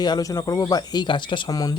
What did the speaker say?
আলোচনা করব বা এই গাছটা সম্বন্ধে।